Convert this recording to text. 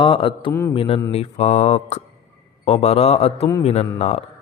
அத்தும் மினன் நிஃபாக் வ பராஅத்தும் மினன் நார்.